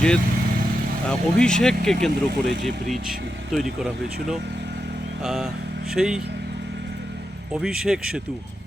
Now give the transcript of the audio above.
অভিষেককে কেন্দ্র করে যে ব্রিজ তৈরি করা হয়েছিল, সেই অভিষেক সেতু।